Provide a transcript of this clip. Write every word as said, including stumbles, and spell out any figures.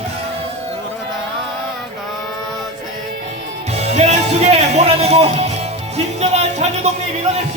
내란 수괴 몰아내고 진정한 자주독립 이뤄냅시다.